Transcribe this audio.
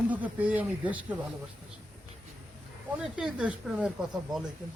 বন্ধুকে পেয়ে আমি দেশকে ভালোবাসতে শিখেছি। অনেকেই দেশপ্রেমের কথা বলে, কিন্তু।